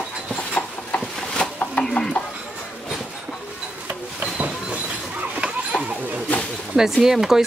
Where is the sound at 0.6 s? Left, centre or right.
Left.